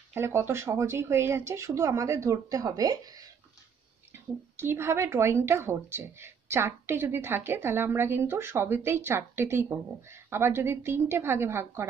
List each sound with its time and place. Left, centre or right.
0.1 s speech: right
4.1 s speech: right